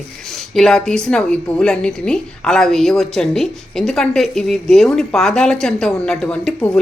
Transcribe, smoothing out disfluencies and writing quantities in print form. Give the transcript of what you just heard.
ఇలా తీసిన ఈ పువ్వులన్నిటినీ అలా వేయవచ్చండి. ఎందుకంటే ఇవి దేవుని పాదాల చెంత ఉన్నటువంటి పువ్వులు.